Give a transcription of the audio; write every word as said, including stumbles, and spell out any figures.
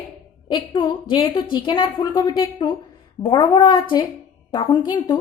একটু যেহেতু চিকেন আর ফুলকপিটা একটু বড় বড় আছে, তখন কিন্তু।